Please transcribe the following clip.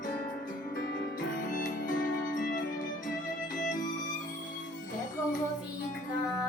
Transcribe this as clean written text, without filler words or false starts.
Декого вікна.